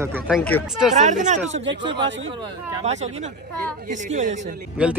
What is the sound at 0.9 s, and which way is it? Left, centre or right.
Speech, right.